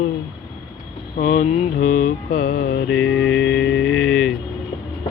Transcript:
অন্ধকারে।